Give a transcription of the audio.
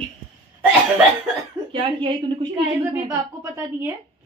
क्या किया है तूने? कुछ गाइस अभी आपको पता नहीं है।